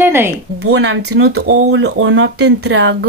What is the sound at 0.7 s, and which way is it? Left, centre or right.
Speech, right.